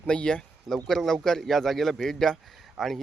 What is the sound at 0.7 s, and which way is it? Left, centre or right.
A man's voice, centre.